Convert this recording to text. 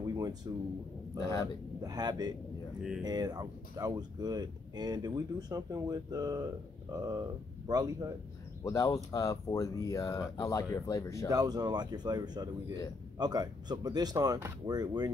We went to The Habit. The Habit. Yeah. And that was good. And did we do something with Brawley Hut? Well, that was for the Unlock Your Flavor show. That was Unlock Your Flavor show that we did. Yeah. Okay. So, but this time we're in